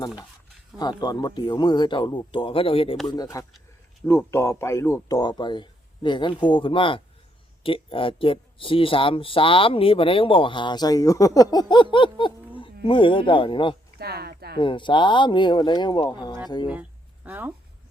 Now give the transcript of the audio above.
นั่นล่ะ ตอนบ่ตีเอามือเขาเจ้าลูบต่อ เขาเจ้าเฮ็ดให้เบิ่งคักๆ ลูบต่อไป ลูบต่อไป เลขนั้นโผล่ขึ้นมา 743 3 นี้ปานใดยังบ่หาใส่อยู่ มือเขาเจ้านี่เนาะ จ้า จ้า เออ สามนี่ปานใดยังบ่หาใส่อยู่ เอ้า